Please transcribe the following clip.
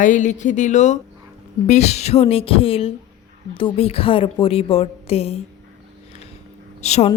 লিখে দিল বিশ্ব নিখিল দুবিঘার পরিবর্তে।